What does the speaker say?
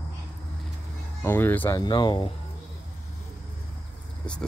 Only reason I know is the